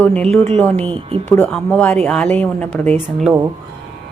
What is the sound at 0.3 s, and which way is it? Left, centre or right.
Speech, right.